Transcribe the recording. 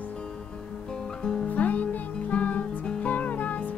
Finding clouds where paradise.